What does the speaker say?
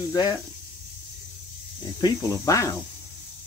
That, and people will buy them.